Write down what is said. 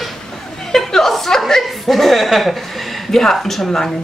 Lass mal das. Wir hatten schon lange.